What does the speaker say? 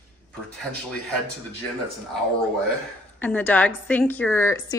Potentially head to the gym that's an hour away. And the dogs think you're